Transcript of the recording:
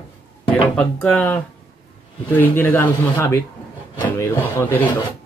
Pero pagka ito ay hindi na gaano sumasabit, ayan, mayroon pang konti rito.